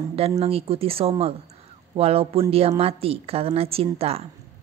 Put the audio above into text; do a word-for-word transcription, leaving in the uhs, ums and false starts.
Dan mengikuti Sommer, walaupun dia mati karena cinta.